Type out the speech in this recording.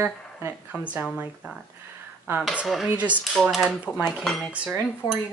And it comes down like that. So let me just go ahead and put my Kmixer in for you